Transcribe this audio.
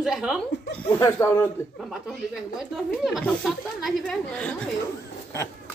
Zé Ramos. Um restaurante. Mas matou de vergonha, Deus me livre, matou o Satanás de vergonha, não eu.